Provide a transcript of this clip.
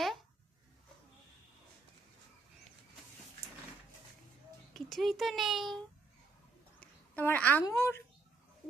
কিছুই তো নেই। তোমার আঙুর।